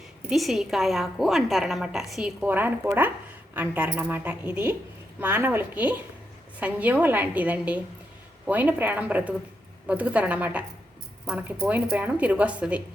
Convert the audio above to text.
ఇది సీకాయాకు అంటారనమాట. సీకూర అని కూడా అంటారనమాట. ఇది మానవులకి సంజీవం లాంటిదండి. పోయిన ప్రాణం బతుకుతారనమాట. మనకి పోయిన ప్రాణం తిరిగి వస్తుంది.